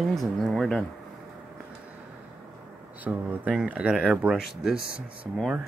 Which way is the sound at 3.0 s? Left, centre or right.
Centre.